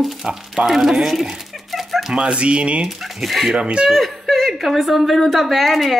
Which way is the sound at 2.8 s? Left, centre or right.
Centre.